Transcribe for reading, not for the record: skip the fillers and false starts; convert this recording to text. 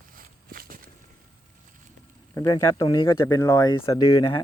เพื่อนๆครับตรงนี้ก็จะเป็นรอยสะดือนะฮะ